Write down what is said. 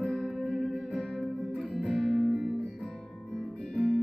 (no speech)